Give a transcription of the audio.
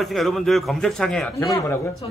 있으니까 여러분들 검색창에 제목이 뭐라고요?